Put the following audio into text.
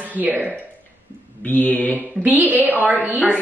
Here. B-A. B-A-R-E.